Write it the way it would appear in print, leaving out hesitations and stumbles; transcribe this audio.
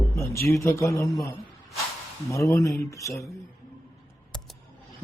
నా జీవితకాలంలో మరవని help sir.